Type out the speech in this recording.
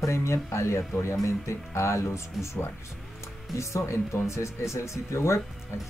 Premian aleatoriamente a los usuarios. ¿Listo? Entonces es el sitio web. Aquí.